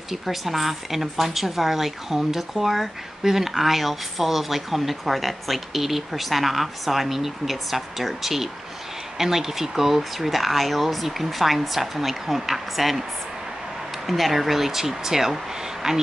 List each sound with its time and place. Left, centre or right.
0.1 s speech: centre
14.0 s speech: centre